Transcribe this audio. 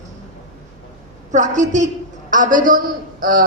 প্রাকৃতিক আবেদন।